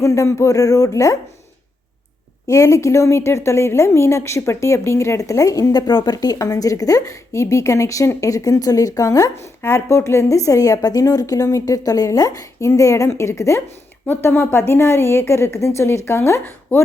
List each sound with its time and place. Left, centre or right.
0.0 s speech: left
2.5 s a woman's voice: left
14.1 s a woman's voice: left